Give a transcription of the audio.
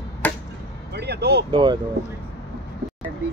बढ़िया, दो। दो है, दो है।